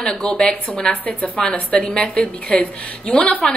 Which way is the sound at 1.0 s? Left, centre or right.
Left.